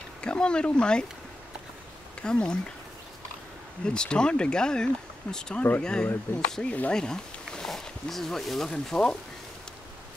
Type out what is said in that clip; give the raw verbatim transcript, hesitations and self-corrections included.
Come on, little mate. Come on. It's time to go. It's time to go. Bright yellow beak. We'll see you later. This is what you're looking for.